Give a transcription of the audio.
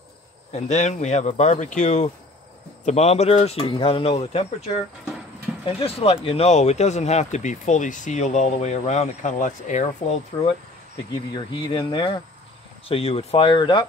And then we have a barbecue thermometer so you can kind of know the temperature. And just to let you know, it doesn't have to be fully sealed all the way around. It kind of lets air flow through it to give you your heat in there. So you would fire it up.